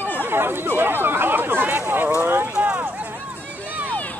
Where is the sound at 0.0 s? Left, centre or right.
Left.